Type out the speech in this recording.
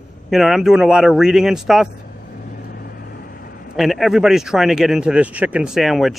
You know, I'm doing a lot of reading and stuff. And everybody's trying to get into this chicken sandwich.